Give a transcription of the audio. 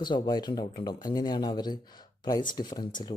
സ്വാഭാവികമായിട്ടും ഡൗട്ട് ഉണ്ടാവും, എങ്ങനെയാണ് അവർ പ്രൈസ് ഡിഫറൻസിലൂടെ.